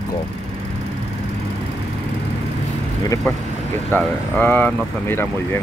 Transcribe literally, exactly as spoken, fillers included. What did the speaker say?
Miren pues, aquí está. Ah, no se mira muy bien.